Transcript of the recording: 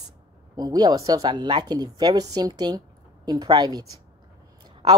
when we ourselves are lacking the very same thing in private. I